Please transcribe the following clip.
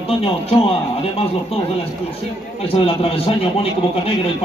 Antonio Ochoa, además los toros de la explosiva del atravesaño, Mónico Bocanegra, el